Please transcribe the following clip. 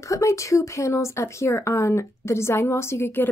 Put my two panels up here on the design wall so you could get a